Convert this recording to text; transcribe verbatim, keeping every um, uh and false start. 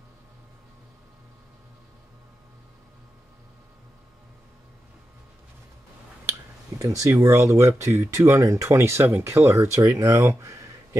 You can see we're all the way up to two hundred twenty-seven kilohertz right now.